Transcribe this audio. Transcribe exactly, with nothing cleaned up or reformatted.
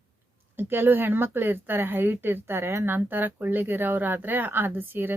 ಕೆಲವು ಹೆಣ್ಮಕ್ಳು ಇರ್ತಾರೆ, ಹೈಟ್ ಇರ್ತಾರೆ, ನನ್ನ ಥರ ಕುಳ್ಳಗಿರೋರಾದರೆ ಅದು ಸೀರೆ.